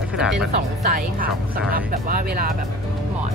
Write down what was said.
ขนาด เป็นสองไซส์ค่ะ สองไซส์ สำหรับแบบว่าเวลาแบบหมอน